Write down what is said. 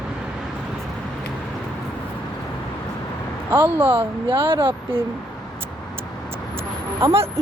Allah'ım ya Rabbim. Ama.